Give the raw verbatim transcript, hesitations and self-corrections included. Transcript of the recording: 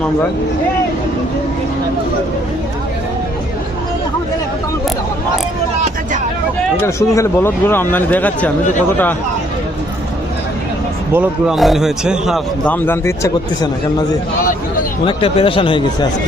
আমরা। এখানে শুধু খালি বলদ গরু আমদানি দেখাচ্ছি আমি যে কতটা বলদ গরু আমদানি হয়েছে। আর দাম জানতে ইচ্ছা করতেছে না, কেননা যে অনেকটা পেরেশান হয়ে গেছে আজকে।